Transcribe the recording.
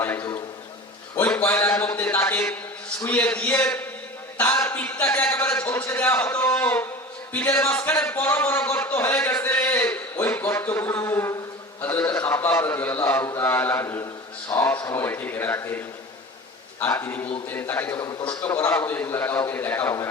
বানাইতো। ওই কয়লার মধ্যে তাকে শুয়ে দিয়ে তার পিঠটাকে একেবারে ঝলসে দেওয়া হতো। পিঠের মাঝখানে বড় বড় গর্ত হয়ে গেছে। ওই গর্তগুলো হযরত খাব্বাব রাদিয়াল্লাহু তাআলা সব সময় ঢেকে রাখতেন। আর তিনি বলতেন, তাকে যখন প্রশ্ন করা হতো, এগুলা কাউকে দেখাও না।